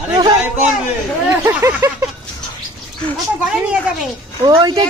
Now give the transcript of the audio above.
ঘরে নিয়ে যাবে। ওইটা।